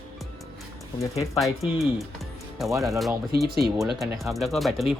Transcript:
ผมจะ test ไฟที่ แต่ว่าเดี๋ยวเราลองไปที่ 24 โวลต์แล้วกันนะครับ แล้วก็แบตเตอรี่